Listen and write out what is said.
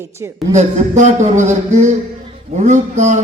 இந்த சிப்காட் வருவதற்கு முழு காரணம்.